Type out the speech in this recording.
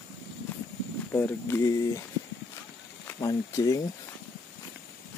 Pergi mancing.